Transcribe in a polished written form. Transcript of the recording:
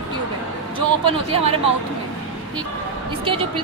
Tube है जो open होती है हमारे माउथ में, ठीक। इसके जो।